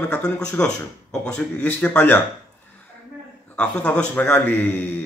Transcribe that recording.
120 δόσεων, όπως ίσχυε παλιά. Αυτό θα δώσει μεγάλη